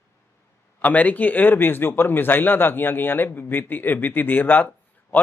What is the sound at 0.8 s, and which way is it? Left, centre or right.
Speech, left.